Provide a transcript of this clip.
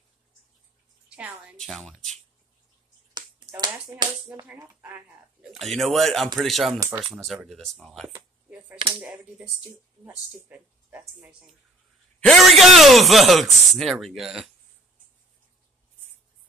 Challenge. Challenge. Don't ask me how this is going to turn out. I have no clue. You know what? I'm pretty sure I'm the first one that's ever did this in my life. You're the first one to ever do this much stupid. That's amazing. Here we go, folks! Here we go.